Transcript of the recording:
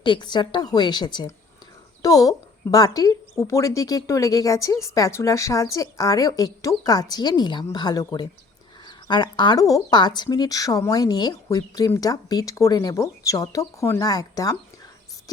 টেক্সচারটা হয়ে এসেছে। তো বাটির উপরের দিকে একটু লেগে গেছে, স্প্যাচুলার সাহায্যে আরও একটু কাচিয়ে নিলাম ভালো করে। আর আরও 5 মিনিট সময় নিয়ে হুইপ ক্রিমটা বিট করে নেব, যতক্ষণ না একটা।